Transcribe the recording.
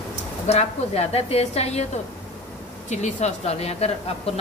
अगर आपको ज़्यादा तेज़ चाहिए तो चिल्ली सॉस डालें, अगर आपको।